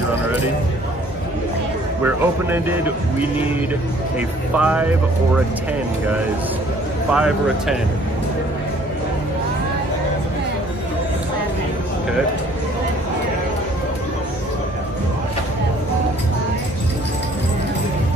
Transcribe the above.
Run already. We're open-ended. We need a 5 or a 10, guys. 5 or a 10. Okay.